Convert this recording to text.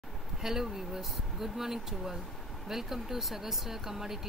Hello viewers, good morning to all. Welcome to Sahasra Commodity.